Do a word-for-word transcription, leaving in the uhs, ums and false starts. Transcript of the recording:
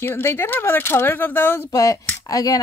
Cute. And they did have other colors of those, but again,